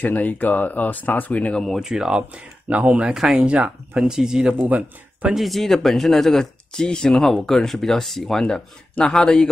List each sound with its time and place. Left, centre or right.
0.0 s speech: centre
1.8 s speech: centre
5.3 s speech: centre